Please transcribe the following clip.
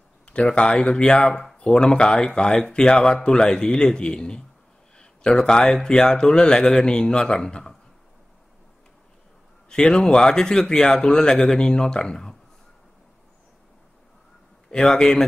ඒතර කායික ක්‍රියා ඕනම කායික ක්‍රියාවක් තුලයි සීලය තියෙන්නේ. ඒතර කායික ක්‍රියා තුල läගගෙන ඉන්නවා තණ්හාව. සියලුම වාචික ක්‍රියා තුල läගගෙන ඉන්නවා තණ්හාව. ඒ වගේම.